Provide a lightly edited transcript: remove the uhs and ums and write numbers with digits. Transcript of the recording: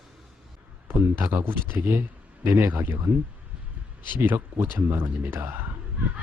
본 다가구 주택의 매매 가격은 11억 5천만 원입니다.